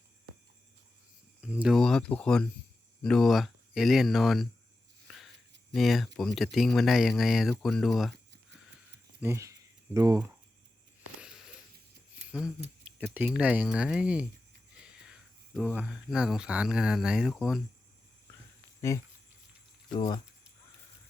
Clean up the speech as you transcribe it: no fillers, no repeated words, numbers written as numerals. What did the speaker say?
ดูครับทุกคน ดูอะเอเลี่ยนนอน เนี่ย ผมจะทิ้งมันได้ยังไงอะทุกคนดูอะนี่ ดูจะทิ้งได้ยังไง ดูอะน่าสงสารขนาดไหนทุกคน นี่ ดูอะ